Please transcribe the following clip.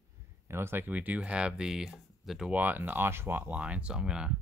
It looks like we do have the Dewott and the Oshawott line, so I'm gonna